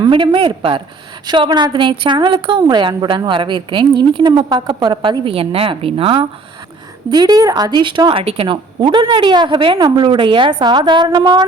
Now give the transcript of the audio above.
நம்மிடமே இருப்பார். சோபனா தினேஷ் சேனலுக்கு உங்களை அன்புடன் வரவேற்கிறேன். இன்னைக்கு நம்ம பார்க்க போகிற பதிவு என்ன அப்படின்னா, திடீர் அதிர்ஷ்டம் அடிக்கணும். உடனடியாகவே நம்மளுடைய சாதாரணமான